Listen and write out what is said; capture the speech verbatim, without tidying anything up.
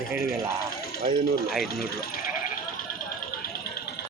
ఏడు వేల ఐదు నూరులు. ఐదు నూరులు.